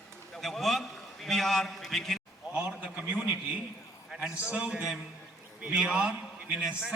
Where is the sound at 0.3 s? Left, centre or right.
Centre.